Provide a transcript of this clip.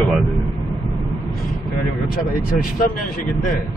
맞아요. 제가 지금 이 차가 2013년식인데.